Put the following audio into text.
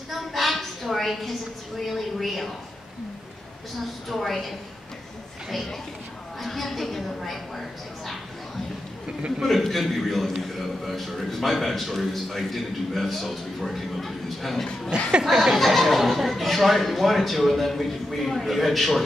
No backstory because it's really real. There's no story. Wait, I can't think of the right words exactly. But it could be real and you could have a backstory, because my backstory is I didn't do bath salts before I came up to do this panel. You tried, you wanted to, and then you had short.